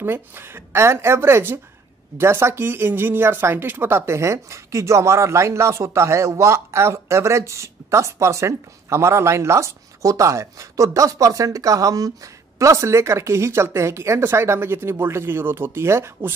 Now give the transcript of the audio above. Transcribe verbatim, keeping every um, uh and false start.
में। An average, जैसा कि इंजीनियर साइंटिस्ट बताते हैं कि जो हमारा लाइन लॉस होता है वह एवरेज दस परसेंट हमारा लाइन लॉस होता है। तो दस परसेंट का हम प्लस लेकर के ही चलते हैं कि एंड साइड हमें जितनी वोल्टेज की जरूरत होती है उस।